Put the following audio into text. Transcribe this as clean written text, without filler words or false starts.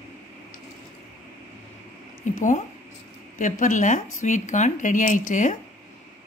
இப்போது பெப்பரில் sweet corn ready ஆகிட்டு.